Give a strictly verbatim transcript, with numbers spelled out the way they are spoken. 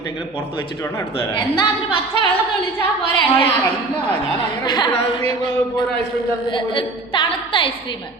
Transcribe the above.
എങ്കിലും പുറത്ത് വെച്ചിട്ട് വേണം എടുത്തു തരാൻ. എന്നാ അതിന് പച്ച വെള്ളം തെളിച്ചാ പോരെ? അല്ല, ഞാൻ അങ്ങനെ കുടിച്ചിട്ട് ice cream challenge. തണുത്ത ഐസ്ക്രീം.